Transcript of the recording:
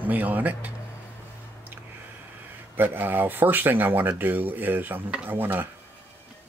Me on it. But first thing I want to do is I want to